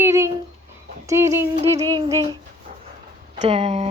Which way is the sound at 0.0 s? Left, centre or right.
Centre.